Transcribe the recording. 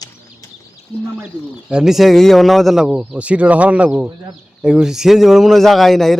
এর নিচে ইয়ে নামাতে লাগবো, ও সিট ওটা হরান লাগবো। এই সিএনজি মনে হয় জায়গায় নাই।